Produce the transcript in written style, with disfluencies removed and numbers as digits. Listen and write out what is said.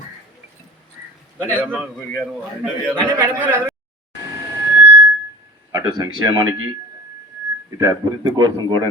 అటు సంక్షేమానికి, ఇటు అభివృద్ధి కోసం కూడా.